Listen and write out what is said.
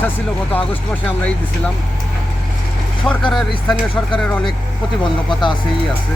ছিল গত আগস্ট মাসে আমরা এই দিছিলাম। স্থানীয় সরকারের অনেক প্রতিবন্ধকতা আছে, আছে।